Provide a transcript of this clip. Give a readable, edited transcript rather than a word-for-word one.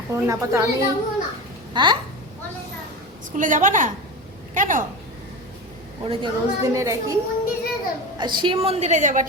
এখন আপাতত আমি, হ্যাঁ, স্কুলে যাবা না কেন? ওরে যে রোজ দিনের একই। আর শিব মন্দিরে যাবা।